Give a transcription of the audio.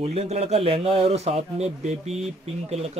Golden colour का लहंगा है और साथ में baby pink colour का।